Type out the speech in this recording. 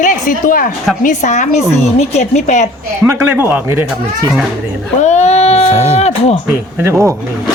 เลขสี่ตัว ครับ มี 3 มี 4 มี 7 มี 8 มันก็เลยบ่ออกนี่เลยครับนี่ 43 นี่เลยนะ เปิดโถ นี่มันจะออกนี่